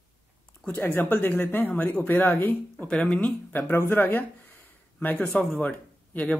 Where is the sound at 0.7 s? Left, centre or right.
Left.